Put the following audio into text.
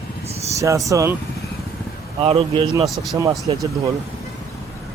शासन आरोग्य योजना सक्षम असल्याचे ढोल.